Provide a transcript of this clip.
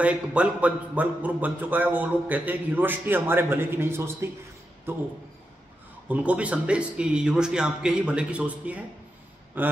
एक bulk group बन चुका है। वो लोग कहते हैं कि यूनिवर्सिटी हमारे भले की नहीं सोचती, तो उनको भी संदेश कि यूनिवर्सिटी आपके ही भले की सोचती है।